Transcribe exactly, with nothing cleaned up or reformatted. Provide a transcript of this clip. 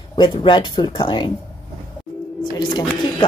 with red food coloring. So we're just gonna keep going.